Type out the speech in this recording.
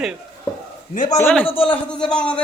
নেপালের মতো দলের সাথে যে বাংলাদেশ।